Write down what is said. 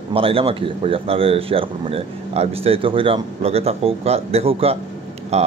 বানাইলাম আর কি, কই আপনারে শেয়ার করমু নে। আর বিস্তারিত কইরাম, লগে থাকউক্কা, দেখউক্কা।